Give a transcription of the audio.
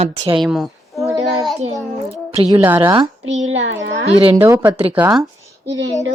అధ్యాయము. మూడవ అధ్యాయము. ప్రియులారా, ప్రియులారా, ఈ రెండవ పత్రిక ఈ రెండో.